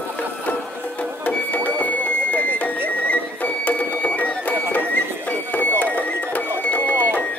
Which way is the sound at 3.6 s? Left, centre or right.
Left.